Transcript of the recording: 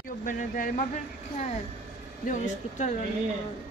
Dio benedetto, ma perché devono sfruttare l'animale?